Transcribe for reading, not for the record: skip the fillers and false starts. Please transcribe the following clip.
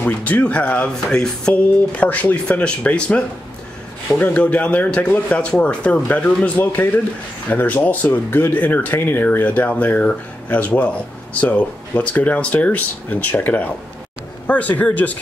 We do have a full, partially finished basement. We're going to go down there and take a look. That's where our third bedroom is located, and there's also a good entertaining area down there as well. So let's go downstairs and check it out. All right, so here I just